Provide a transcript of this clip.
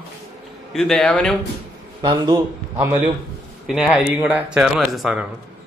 ഇത് ദേവനും നന്ദു അമലും പിന്നെ ഹരിയും കൂടെ ചേർന്ന് വരച്ച സാധനമാണ്.